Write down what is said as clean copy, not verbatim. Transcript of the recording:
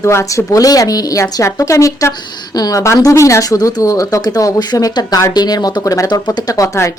আছে বলেই আমি আছি। আর তোকে আমি একটা বান্ধবী না শুধু, তো তোকে তো অবশ্যই আমি একটা গার্ডেনের মতো করে, মানে তোর প্রত্যেকটা কথা আর কি।